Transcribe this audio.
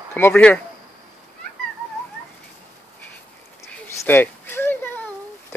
Come over here. Stay.